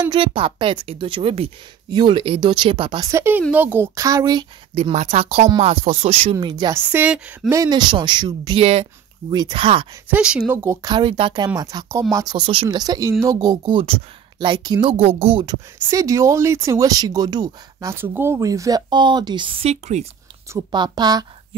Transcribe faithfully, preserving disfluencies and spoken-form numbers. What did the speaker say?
Legendary Papa Edochie wey be Yul Edochie papa say e no go carry the matter come out for social media, say May nation should bear with her. Say she no go carry that kind matter come out for social media. Say e no go good, like e no go good. Say the only thing wey she go do na to go reveal all the secrets to Papa.